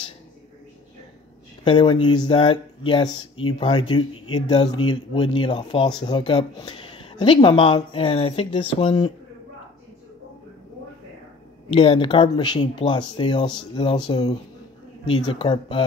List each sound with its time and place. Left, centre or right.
1.6 s speech: centre
11.7 s speech: left